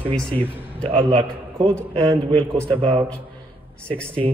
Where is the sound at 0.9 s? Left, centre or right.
Right.